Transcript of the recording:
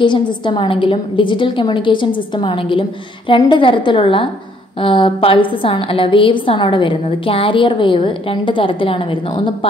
System ആണെങ്കിലും digital communication system ആണെങ്കിലും രണ്ട് തരത്തിലുള്ള പൾസസ് ആണ്, അല്ല, വേവ്സ് ആണ് അവിടെ വരുന്നത്. കാരിയർ വേവ് രണ്ട് തരത്തിലാണ് വരുന്നത്. ഒന്ന്.